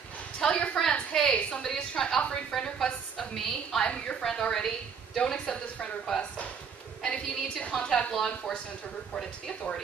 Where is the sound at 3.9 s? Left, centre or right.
Centre.